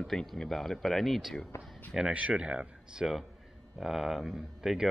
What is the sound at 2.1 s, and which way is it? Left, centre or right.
Speech, centre.